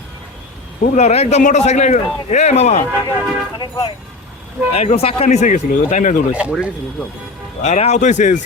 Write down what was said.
খুব দারুণ, একদম মোটর সাইকেল। এ মামা, একদম চাক্কা নিচে গেছিল, টাইনা দৌড়েছে। আর আহত হয়েছে।